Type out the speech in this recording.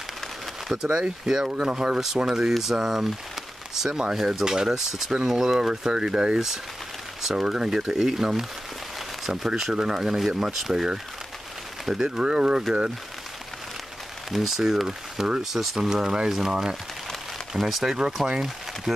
But today, yeah, we're gonna harvest one of these semi heads of lettuce. It's been a little over 30 days, so we're gonna get to eating them. So I'm pretty sure they're not gonna get much bigger. They did real, real good. You can see the root systems are amazing on it. And they stayed real clean.